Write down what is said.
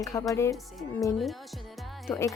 খাবারের মেনু। তো।